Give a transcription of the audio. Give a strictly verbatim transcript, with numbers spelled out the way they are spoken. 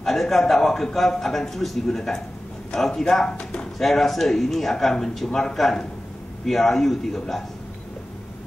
Adakah dakwa kekal akan terus digunakan? Kalau tidak, saya rasa ini akan mencemarkan P R U tiga belas.